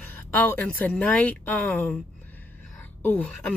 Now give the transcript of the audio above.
Oh, and tonight, I'm